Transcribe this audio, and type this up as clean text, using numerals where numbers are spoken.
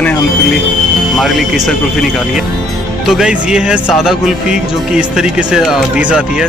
ने हमारे लिए केसर कुल्फी निकाली है। तो गाइज़ ये है सादा कुल्फी जो कि इस तरीके से दी जाती है।